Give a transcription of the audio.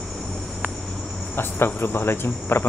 Astagfirullahaladzim. Para.